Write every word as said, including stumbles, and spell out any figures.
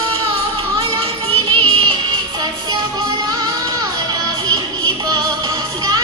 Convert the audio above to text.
ଭଲ ଥିଲେ ସ୍ୱାସ୍ଥ୍ୟ ଭଲ ରହିବ।